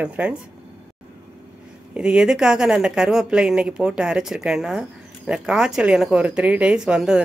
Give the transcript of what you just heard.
Friends. இது எதுக்காக நான் இந்த கருவேப்பிலை இன்றைக்கி போட்டு அரைச்சிருக்கேன்னா, இந்த காய்ச்சல் எனக்கு ஒரு 3 டேஸ் வந்தது.